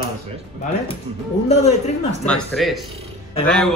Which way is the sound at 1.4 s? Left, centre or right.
Centre.